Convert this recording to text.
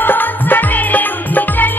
सवेरे उठी।